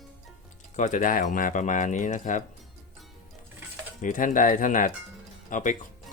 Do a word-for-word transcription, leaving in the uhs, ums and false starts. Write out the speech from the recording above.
ก็จะได้ออกมาประมาณนี้นะครับ หรือท่านใดถนัดเอาไป